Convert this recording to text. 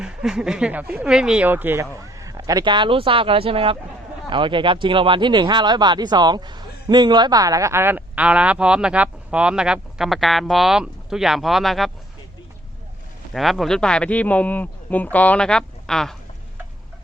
ไม่มีครับ ไม่มีโอเคครับกติการู้ทราบกันแล้วใช่ไหมครับโอเคครับชิงรางวัลที่1 500 บาทที่2 100 บาทแล้วก็เอาละครับพร้อมนะครับ พร้อมนะครับ กรรมการพร้อมทุกอย่างพร้อมนะครับ นะครับ ผมจะถ่ายไปที่มุมกองนะครับอ่ะ